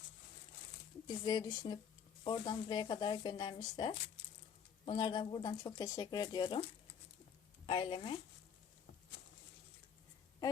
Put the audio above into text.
Bizleri düşünüp oradan buraya kadar göndermişler. Onlardan buradan çok teşekkür ediyorum aileme.